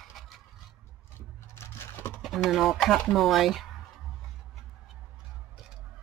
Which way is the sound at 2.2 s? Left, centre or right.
Centre.